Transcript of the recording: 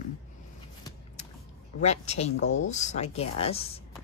rectangles, I guess.